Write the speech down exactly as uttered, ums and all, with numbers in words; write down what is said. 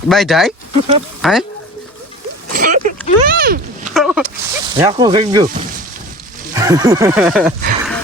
By થાય હે રાખું થઈ ગયું.